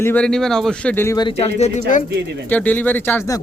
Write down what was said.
Delivery নেবেন অবশ্যই delivery charge দিয়ে দিবেন। কেউ ডেলিভারি চার্জ না।